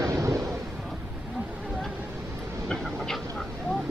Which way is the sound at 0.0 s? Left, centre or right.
Right.